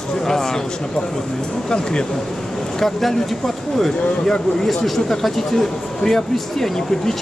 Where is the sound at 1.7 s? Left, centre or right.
Left.